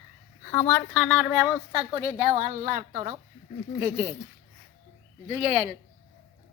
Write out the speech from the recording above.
আমার খানার ব্যবস্থা করে দাও আল্লাহর তরফ থেকে। জুয়েল।